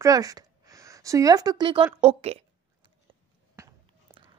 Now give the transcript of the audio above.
Trust. So you have to click on OK.